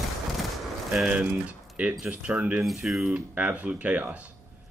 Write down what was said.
And it just turned into absolute chaos.